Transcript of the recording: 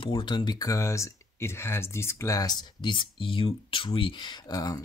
Important because it has this class, this U3.